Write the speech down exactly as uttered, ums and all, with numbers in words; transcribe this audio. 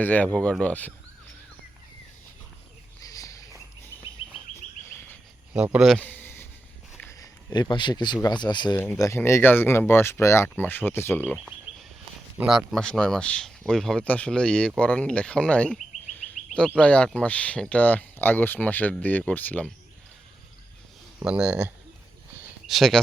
যে অ্যাভোকাডো আছে। তারপরে এই পাশে কিছু গাছ আছে, দেখেন এই গাছগুলোর বয়স প্রায় আট মাস হতে চললো, মানে আট মাস নয় মাস, ওইভাবে তো আসলে ইয়ে করার লেখাও নাই, তো প্রায় আট মাস। এটা আগস্ট মাসের দিয়ে করছিলাম, মানে শেখ।